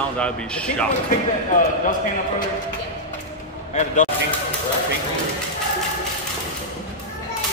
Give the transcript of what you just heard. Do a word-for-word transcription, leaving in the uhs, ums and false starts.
I'd be shocked. Take that uh, dustpan up earlier? I got a dust pan. Pink.